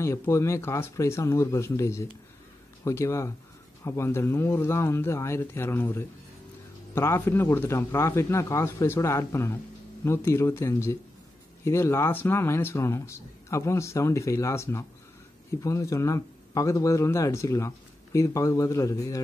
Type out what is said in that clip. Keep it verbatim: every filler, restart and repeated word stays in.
எப்போதுமே காஸ்ட் ப்ரைஸாக நூறு பர்சன்டேஜ், ஓகேவா? அப்போ அந்த நூறு தான் வந்து ஆயிரத்தி அறநூறு. ப்ராஃபிட்னு கொடுத்துட்டான். ப்ராஃபிட்னா காஸ்ட் ப்ரைஸோட ஆட் பண்ணணும், நூற்றி இருபத்தி அஞ்சு. இதே லாஸ்னால் மைனஸ் பண்ணணும், அப்போ செவன்ட்டி ஃபைவ் லாஸ்னால். இப்போ வந்து சொன்னால் பக்கத்து பக்கத்தில் வந்து அடிச்சுக்கலாம். இது பக்கத்து பக்கத்தில் இருக்குது, இதை.